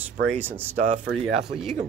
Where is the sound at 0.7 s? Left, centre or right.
Right.